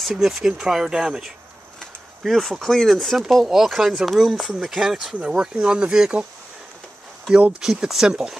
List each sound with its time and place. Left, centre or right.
0.0 s speech: centre
2.2 s speech: centre
5.2 s speech: centre
7.2 s speech: centre